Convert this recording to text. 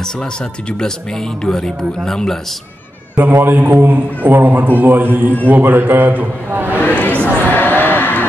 Selasa 17 Mei 2016. Assalamualaikum warahmatullahi wabarakatuh.